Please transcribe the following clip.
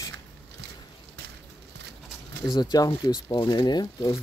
За тяхното изпълнение, т.е.